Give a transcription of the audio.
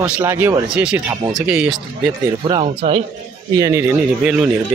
लाग्यो भने चाहिँ यसरी थाहा पाउँछ कि यस्तो बेच्नेहरू पुरा आउँछ है। यहाँनिर हेर्नु नि बेलुनहरू।